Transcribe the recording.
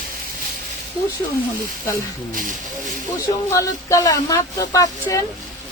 কুসুম হলুদ কালার, কুসুম হলুদ কালার মাত্র পাচ্ছেন।